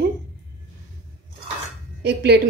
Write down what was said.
एक प्लेट।